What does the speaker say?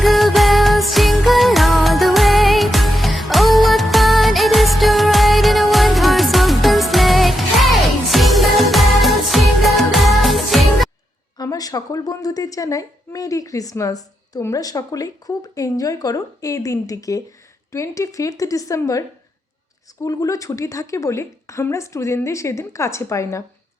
Bells, jingle all the way. Oh, what fun it is to ride in a one-horse open sleigh. Hey, jingle bells, jingle bells, jingle. আমার সকল বন্ধুদের জানাই merry Christmas. তোমরা সকলেই খুব enjoy করো এই দিনটিকে। 25th December স্কুলগুলো ছুটি থাকে বলে আমরা স্টুডেন্টদের সেদিন কাছে পাই না।